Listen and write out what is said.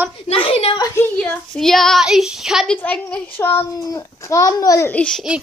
Nein, aber hier. Ja, ich kann jetzt eigentlich schon ran, weil ich eh.